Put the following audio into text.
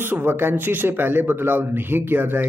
उस वैकेंसी से पहले बदलाव नहीं किया जाएगा।